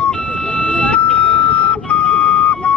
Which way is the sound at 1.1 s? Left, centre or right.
Left.